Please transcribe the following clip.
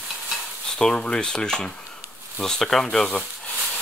100 рублей с лишним. За стакан газа.